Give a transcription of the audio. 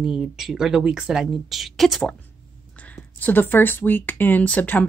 Need to, or the weeks that I need kits for. So the first week in September,